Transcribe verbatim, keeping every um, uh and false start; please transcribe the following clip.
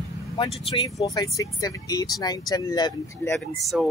One, two, three, four, five, six, seven, eight, nine, ten, eleven, eleven. So.